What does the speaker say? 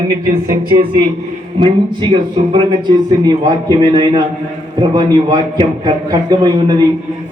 అన్నిటిని సెట్ చేసి మంచిగా శుభ్రంగా చేసి నీ వాక్యమేనైనా ప్రభా, నీ వాక్యం ఖడ్గమై ఉన్నది.